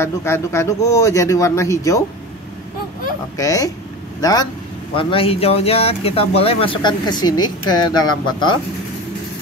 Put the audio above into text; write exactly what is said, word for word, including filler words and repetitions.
Aduk, aduk, aduk. Oh, jadi warna hijau. Oke. Dan warna hijaunya kita boleh masukkan ke sini, ke dalam botol.